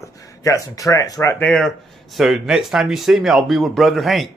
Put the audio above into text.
Got some tracks right there. So next time you see me, I'll be with Brother Hank.